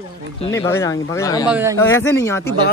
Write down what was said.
नहीं, भाग जाएंगे, भाग जाएंगे। तो ऐसे नहीं आती।